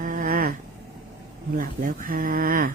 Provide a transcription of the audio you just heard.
หลับแล้วค่ะ